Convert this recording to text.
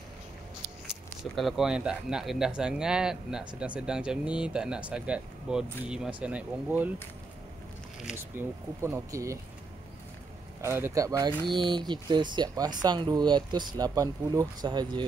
So kalau korang yang tak nak rendah sangat, nak sedang-sedang macam ni, tak nak sagat body masa naik bonggol, guna spring ukur pun okey. Kalau dekat Bangi kita siap pasang 280 sahaja.